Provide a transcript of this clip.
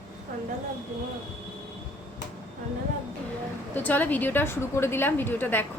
ঠান্ডা লাগছে মা, ঠান্ডা লাগছে। তো চলো ভিডিওটা শুরু করে দিলাম, ভিডিওটা দেখো।